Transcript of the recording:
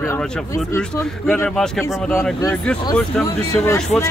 Got a Maska Prima Donna Grey Goose, Ostam Schwartz.